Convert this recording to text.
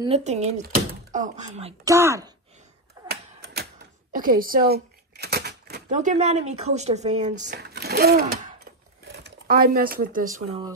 Nothing in it. Oh my god. Okay, so don't get mad at me, coaster fans. Ugh. I messed with this when I was